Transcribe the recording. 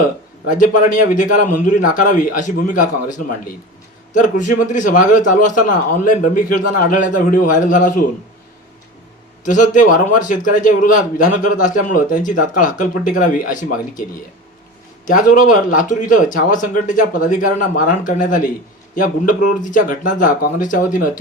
राज्यपालांनी या विधेयकाला मंजुरी नाकारावी अशी भूमिका काँग्रेसनं मांडली. तर कृषी मंत्री सभागृह चालू असताना ऑनलाईन रमी खेळताना आढळल्याचा व्हिडिओ व्हायरल झाला असून तसंच ते वारंवार शेतकऱ्याच्या विरोधात विधानं करत असल्यामुळं त्यांची तात्काळ हकलपट्टी करावी अशी मागणी केली आहे. त्याचबरोबर लातूर इथं छावा संघटनेच्या पदाधिकाऱ्यांना मारहाण करण्यात आली. या गुंड प्रवृत्तीच्या घटनांचा काँग्रेसच्या वतीनं.